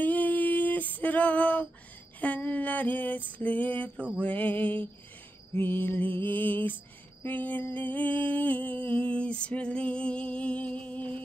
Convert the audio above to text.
Release it all and let it slip away. Release, release, release.